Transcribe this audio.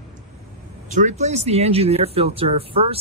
To replace the engine air filter, first